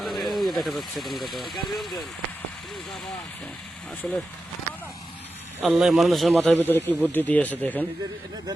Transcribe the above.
ওই দেখা যাচ্ছে ধান কাটা। আসলে আল্লাহ মানুষের মাথার ভিতরে কি বুদ্ধি দিয়েছে দেখেন।